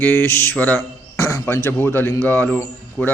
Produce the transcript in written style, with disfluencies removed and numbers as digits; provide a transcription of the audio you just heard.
లింగేశ్వర పంచభూత లింగాలు కూడా.